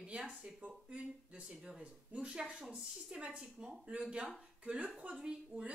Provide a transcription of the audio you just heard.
Eh bien, c'est pour une de ces deux raisons. Nous cherchons systématiquement le gain que le produit ou le